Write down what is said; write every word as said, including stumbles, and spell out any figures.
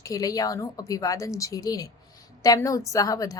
ખેલૈયાઓનું અભિવાદન ઝીલીને તેમનો ઉત્સાહ વધાર્યો.